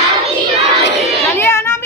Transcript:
चलिए।